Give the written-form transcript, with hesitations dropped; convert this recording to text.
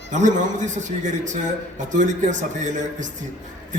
നമ്മൾ മാമോദീസ സ്വീകരിച്ച് കത്തോലിക്ക സഭയിലെ.